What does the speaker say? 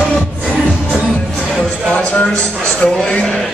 Our sponsors, Stoli.